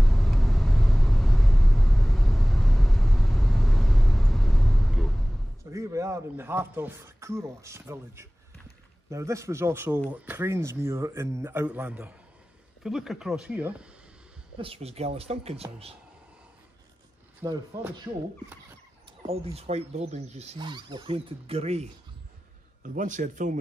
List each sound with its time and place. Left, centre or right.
0.0 s vehicle: centre
5.7 s a man's voice: centre
14.6 s speech: right
17.4 s a man's voice: centre
19.2 s speech: right
22.9 s speech: right